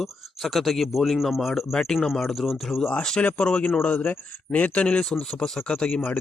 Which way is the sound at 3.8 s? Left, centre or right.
Left.